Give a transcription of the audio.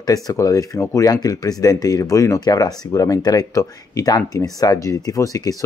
Test con la Delfino Curi anche il presidente Iervolino, che avrà sicuramente letto i tanti messaggi dei tifosi che